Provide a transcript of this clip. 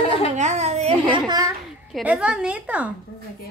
Es bonito.